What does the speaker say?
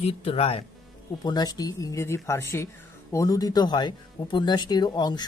রায়। উপন্যাসটি ইংরেজি, ফার্সি অনূদিত হয়। উপন্যাসটির অংশ।